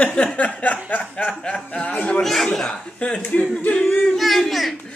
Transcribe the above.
You want to see that?